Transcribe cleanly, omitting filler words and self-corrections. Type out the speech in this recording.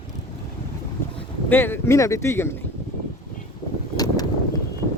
மீன் அப்படியே தூக்கி மீன்.